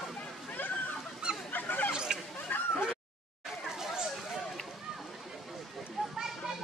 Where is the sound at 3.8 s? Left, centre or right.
Centre.